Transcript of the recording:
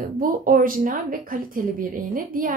Bu orijinal ve kaliteli bir iğne. Diğer